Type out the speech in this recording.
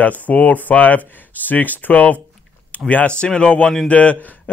That's 4, 5, 6, 12. We have similar one in the